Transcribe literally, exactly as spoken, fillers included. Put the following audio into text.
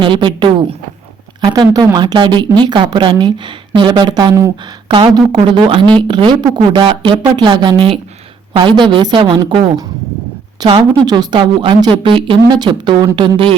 నిలబెట్టు. అతనితో మాట్లాడి నీ కాపురాన్ని నిలబెడతాను. కాదు కూడదు అని రేపు కూడా ఎప్పట్లాగానే వాయిదా వేశావనుకో, చావును చూస్తావు అని చెప్పి యమున చెప్తూ ఉంటుంది.